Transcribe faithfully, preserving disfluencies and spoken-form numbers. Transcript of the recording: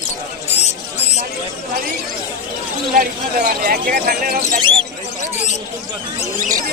এক জায়গায় থাকলে।